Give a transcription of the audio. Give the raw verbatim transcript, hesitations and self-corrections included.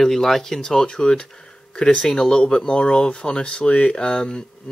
Really liking Torchwood. Could have seen a little bit more of, honestly. Um,